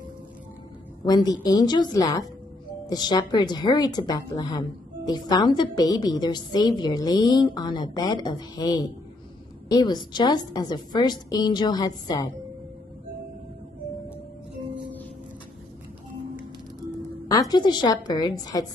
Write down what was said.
When the angels left, the shepherds hurried to Bethlehem. They found the baby, their savior, laying on a bed of hay. It was just as the first angel had said. After the shepherds had